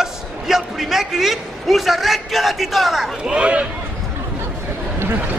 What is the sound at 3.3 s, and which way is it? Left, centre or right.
Speech, centre.